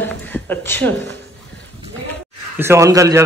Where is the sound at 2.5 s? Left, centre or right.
Centre.